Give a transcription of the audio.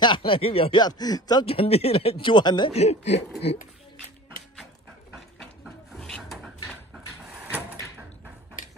Này cái biểu hiện sắp chuẩn bị lại chuồn đấy.